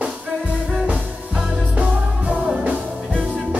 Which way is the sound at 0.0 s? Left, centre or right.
Right.